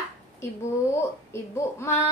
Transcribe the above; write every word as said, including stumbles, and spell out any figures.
Ibu, Ibu.